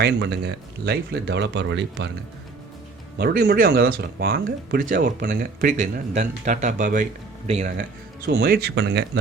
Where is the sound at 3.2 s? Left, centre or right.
Right.